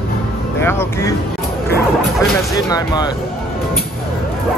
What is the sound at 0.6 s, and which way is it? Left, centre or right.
Speech, centre.